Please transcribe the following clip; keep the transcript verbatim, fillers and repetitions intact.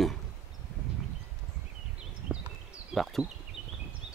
Partout.